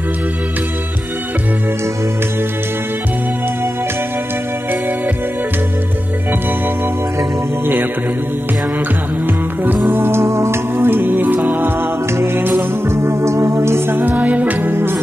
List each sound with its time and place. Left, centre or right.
10.0 s music: right